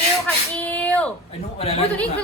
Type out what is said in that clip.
วค่ะคิว ไอ้นุอะไร อุ้ยตัวนี้คือ